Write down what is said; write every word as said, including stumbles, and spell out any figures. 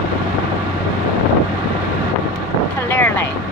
Clearly.